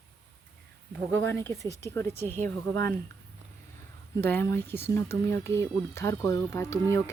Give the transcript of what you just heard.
ভগবান একে সৃষ্টি করেছে, হে ভগবান দয়াময় কৃষ্ণ, তুমি ওকে উদ্ধার করো বা তুমি ওকে।